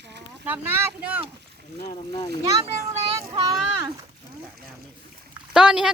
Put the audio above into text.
ดำหน้าพี่น้อง ดำหน้าดำหน้า ยามแรงๆค่ะ ตอนนี้ฮะ